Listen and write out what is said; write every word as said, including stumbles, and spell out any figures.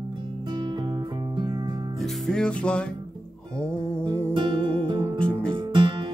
It feels like home to me.